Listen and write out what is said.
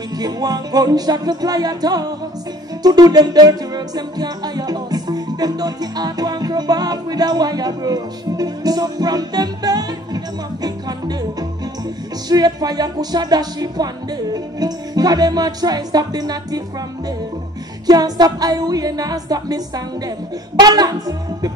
Wicked one gunshot to fly at us. To do them dirty works, them can't hire us. Them dirty heart one crub off with a wire brush. So from them bed, them a pick on them. Straight fire push a dash on them. Cause them a try stop the natty from them. Can't stop highway and stop me song them. Balance! The